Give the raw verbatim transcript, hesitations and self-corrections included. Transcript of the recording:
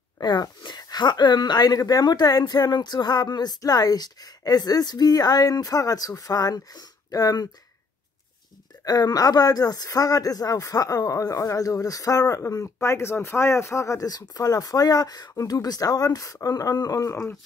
Ja, ha, ähm, eine Gebärmutterentfernung zu haben ist leicht. Es ist wie ein Fahrrad zu fahren. Ähm, ähm, aber das Fahrrad ist auf, also das Fahrrad, ähm, Bike is on fire, Fahrrad ist voller Feuer und du bist auch on, on, on, on, on.